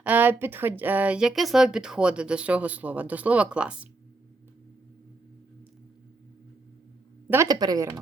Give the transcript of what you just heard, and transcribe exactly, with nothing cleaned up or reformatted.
Підход... Яке слово підходить до цього слова, до слова "клас"? Давайте перевіримо.